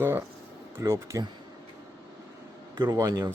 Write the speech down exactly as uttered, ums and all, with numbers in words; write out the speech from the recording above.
Закльопки. Керування.